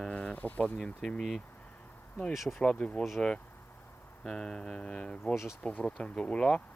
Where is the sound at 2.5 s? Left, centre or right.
Centre.